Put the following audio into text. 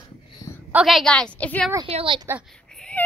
Okay, guys, if you ever hear like the.